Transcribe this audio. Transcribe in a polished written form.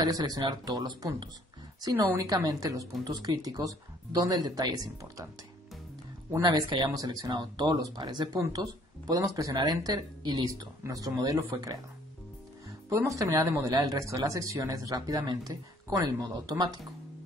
Seleccionar todos los puntos, sino únicamente los puntos críticos donde el detalle es importante. Una vez que hayamos seleccionado todos los pares de puntos, podemos presionar Enter y listo, nuestro modelo fue creado. Podemos terminar de modelar el resto de las secciones rápidamente con el modo automático.